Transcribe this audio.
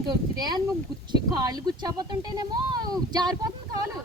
దొరికితే అని నువ్వు గుచ్చి కాళ్ళు గుచ్చాపోతుంటేనేమో జారిపోతుంది కాలు.